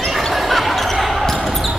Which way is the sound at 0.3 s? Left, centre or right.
Centre.